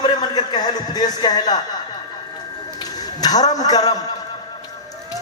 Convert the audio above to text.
हमरे मन के कहल उपदेश कहेला धर्म करम।